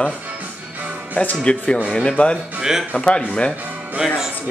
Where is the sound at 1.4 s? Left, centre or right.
Centre.